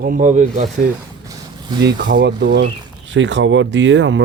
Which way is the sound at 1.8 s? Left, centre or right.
Right.